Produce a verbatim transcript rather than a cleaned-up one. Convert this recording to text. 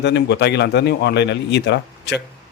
ನಿಮ್ಗೆ ಗೊತ್ತಾಗಿಲ್ಲ ಅಂತಂದ್ರೆ ನೀವು ಆನ್ಲೈನಲ್ಲಿ ಈ ಥರ ಚೆಕ್.